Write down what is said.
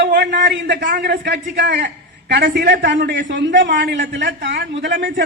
ஓடினார் இந்த காங்கிரஸ் கட்சிக்காக. கடைசியில தன்னுடைய சொந்த மாநிலத்துல தான் முதலமைச்சர்.